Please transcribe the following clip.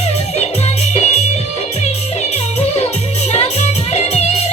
చూసి కన్నీరు పెట్టినవు, నా కంట.